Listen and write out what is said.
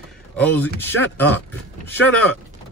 Oh, shut up. Shut up.